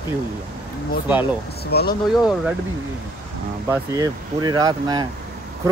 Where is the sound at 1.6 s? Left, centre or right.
Left.